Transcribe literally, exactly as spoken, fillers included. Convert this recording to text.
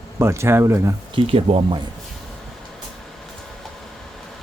เปิดแช่ไว้เลยนะขี้เกียจ warm ใหม่